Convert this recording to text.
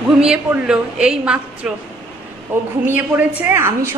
ঘুমিয়ে পড়লো এই মাত্র, ও ঘুমিয়ে পড়েছে। আমি।